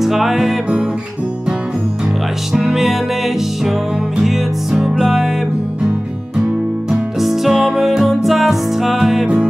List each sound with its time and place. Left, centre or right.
0.0 s music: centre
2.5 s music: centre
4.2 s music: centre
6.9 s music: centre